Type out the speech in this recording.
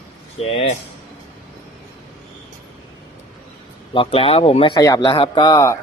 โอเค ล็อกแล้วผมไม่ขยับแล้วครับก็